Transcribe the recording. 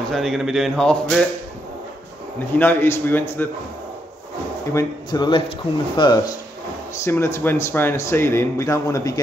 It's only going to be doing half of it. And if you notice, it went to the left corner first. Similar to when spraying a ceiling, we don't want to be